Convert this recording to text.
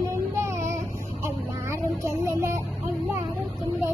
എല്ലാരും ചെല്ലണ്, എല്ലാരും.